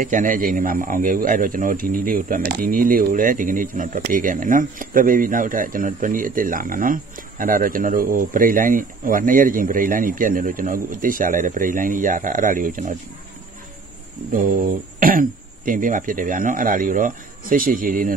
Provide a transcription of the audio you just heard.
ကျန်တဲ့အချိန်တွေမှာမအောင်ခဲ့ဘူး။အဲ့တော့ကျွန်တော်ဒီနည်းလေးကိုတွက်မယ်။ဒီနည်းလေးကိုလည်းဒီကနေ့ကျွန်တော်တွက်ပေးခဲ့မယ်နော်။တွက်ပေးပြီးနောက်ထပ်ကျွန်တော်တွက်နည်းအစ်စ်လာမှာနော်။အဲ့ဒါတော့ကျွန်တော်တို့ဟို break line ဟိုနှစ်ရက်တစ်ချိန် break line ကြီးပြတ်နေလို့ကျွန်တော်အခုအစ်စ်ရှာလိုက်တဲ့ break line လေးရထားအဲ့ဒါလေးကိုကျွန်တော်ဟိုတင်ပေးမှာဖြစ်တယ်ဗျာနော်။အဲ့ဒါလေးကိုတော့စိတ်ရှိရှိလေးနဲ့။